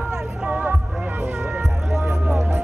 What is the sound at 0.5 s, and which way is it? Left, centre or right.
Music, right.